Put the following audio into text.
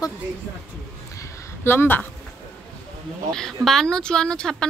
লম্বা 52, 54, 56।